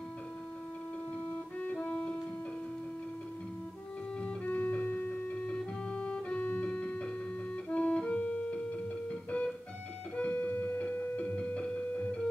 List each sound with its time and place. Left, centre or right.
1.6 s music: left
4.5 s music: left
4.9 s music: left
5.6 s music: left
11.1 s music: left